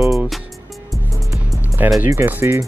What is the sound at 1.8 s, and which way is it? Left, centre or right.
Speech, right.